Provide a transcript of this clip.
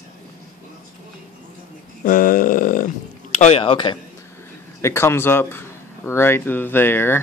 Oh yeah, okay. It comes up right there.